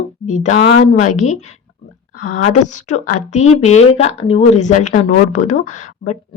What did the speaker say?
ನಿಧಾನವಾಗಿ, ಆದಷ್ಟು ಅತಿ ಬೇಗ ನೀವು ರಿಸಲ್ಟನ್ನ ನೋಡ್ಬೋದು. ಬಟ್.